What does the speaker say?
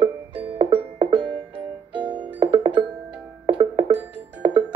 (no speech)